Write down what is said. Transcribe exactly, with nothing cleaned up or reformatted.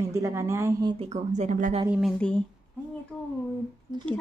मेहंदी लगाने आए हैं। देखो ज़ैनब लगा रही है मेहंदी। नहीं, ये तो।